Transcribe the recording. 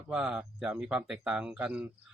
ว่าจะมีความแตกต่างกัน